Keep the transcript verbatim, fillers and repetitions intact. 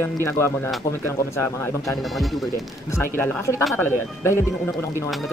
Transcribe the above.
Yung ginagawa mo na comment ka ng comment sa mga ibang channel ng mga YouTuber din, mas nakikilala ka. Actually, tama talaga yan. Dahil yan din yung unang-unang ginawa nung.